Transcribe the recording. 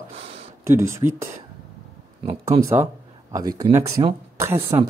Tout de suite. Donc comme ça, avec une action très simple.